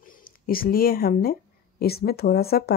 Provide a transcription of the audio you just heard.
इसलिए हमने इसमें थोड़ा सा।